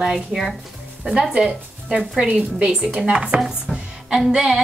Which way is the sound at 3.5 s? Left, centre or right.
Centre.